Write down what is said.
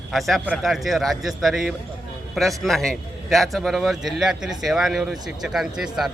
अशा प्रकारचे राज्यस्तरीय प्रश्न आहे. त्याचबरोबर जिल्ह्यातील सेवानिवृत्त शिक्षकांचे.